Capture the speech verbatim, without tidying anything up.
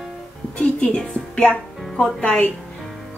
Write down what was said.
ティーティーです。白虎隊。